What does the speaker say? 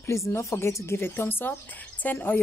Please do not forget to give a thumbs up, turn on your